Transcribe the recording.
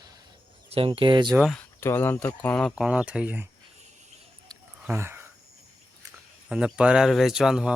જેમ કે જો ટોલન તો કોણો કોણો થઈ જાય. હા, અને પરાર વેચવાનું.